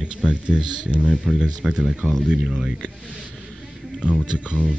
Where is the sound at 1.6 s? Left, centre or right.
Centre.